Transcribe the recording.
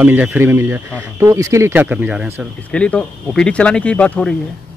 मिल जाए, फ्री में मिल जाए। हाँ। तो इसके लिए क्या करने जा रहे हैं सर? इसके लिए तो ओपीडी चलाने की बात हो रही है।